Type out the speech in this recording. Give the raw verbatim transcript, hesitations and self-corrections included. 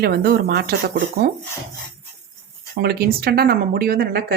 வந்து ஒரு மாற்றத்தை கொடுக்கும். உங்களுக்கு இன்ஸ்டண்ட்டாக நம்ம முடி வந்து நல்லா.